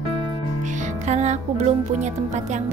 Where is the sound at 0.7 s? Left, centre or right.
Right.